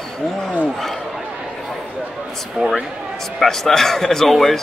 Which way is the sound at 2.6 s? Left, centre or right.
Right.